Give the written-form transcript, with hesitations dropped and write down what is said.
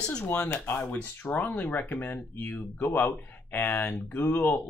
This is one that I would strongly recommend you go out and Google,